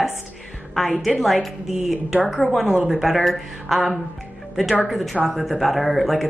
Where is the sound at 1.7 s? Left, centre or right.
Centre.